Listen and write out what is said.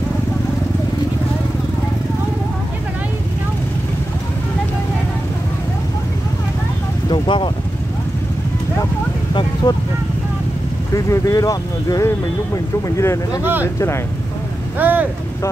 Đông quá các bạn. Tắc suốt từ cái đoạn ở dưới mình lúc mình chỗ mình đi lên đến trên này.